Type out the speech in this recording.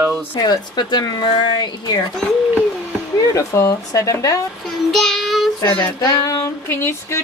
Okay, let's put them right here. Beautiful. Set them down. Set them down. Set it down. Can you scoot